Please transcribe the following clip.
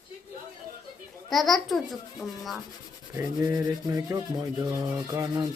Dada çocuk bunlar. Peynir ekmek yok muydu? Karnın.